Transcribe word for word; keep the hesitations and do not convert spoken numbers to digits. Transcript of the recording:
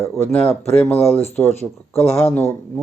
Одна примала листочок, калгану, ну,